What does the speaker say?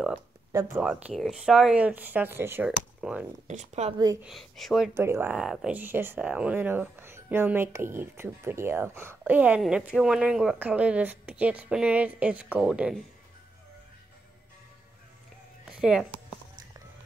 Up the vlog here. Sorry it's such a short one. It's probably a short video I have. It's just that I want to make a YouTube video. Oh yeah, and if you're wondering what color this fidget spinner is, it's golden. So yeah.